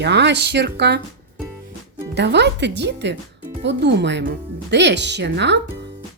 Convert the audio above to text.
Ящірка. Давайте, діти, подумаємо, де ще нам